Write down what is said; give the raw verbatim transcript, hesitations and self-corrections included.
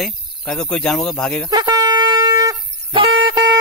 अगर कोई जानवर भागेगा।